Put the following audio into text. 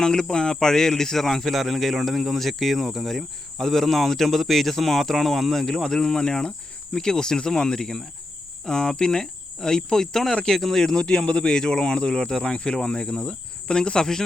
ആണെങ്കിൽ പഴയ LDC rank file ആരെങ്കിലും കയ്യിലുണ്ടെങ്കിൽ നിങ്ങൾക്കൊന്ന് ചെക്ക് ചെയ്ത് നോക്കാം. കാര്യം അത് വെറും 450 പേജസ് മാത്രമാണ് വന്നതെങ്കിലും അതിൽ നിന്ന് തന്നെയാണ് മിക്ക ക്വസ്റ്റ്യൻസും വന്നിരിക്കുന്നത്. പിന്നെ ഇപ്പോൾ ഇത്തവണ ഇറക്കിയേക്കുന്നത് 750 പേജോളമാണ് തൊഴിൽ വാർത്ത റാങ്ക് ഫയൽ വന്നേക്കുന്നത്. അപ്പോൾ നിങ്ങൾക്ക് സഫീഷ്യന്റ്.